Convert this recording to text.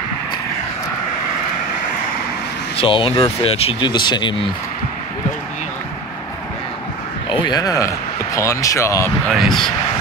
So I wonder if I should do the same. Oh yeah, the pawn shop, nice.